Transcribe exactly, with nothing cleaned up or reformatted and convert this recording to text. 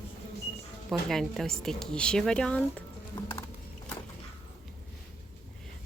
Погляньте, ось такий ще варіант.